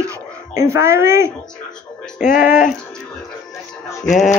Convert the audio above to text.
And Violet? Yeah. Yeah.